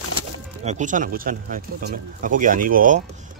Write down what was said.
아, 9,000원, 9,000원. 아, 거기 아니고.